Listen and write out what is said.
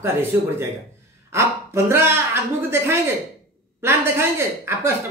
आपका रेशियो बढ़ जाएगा। आप 15 आदमी को दिखाएंगे, प्लान दिखाएंगे, आपका।